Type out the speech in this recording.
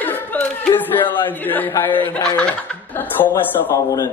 His hairline's getting higher and higher. I told myself I wouldn't.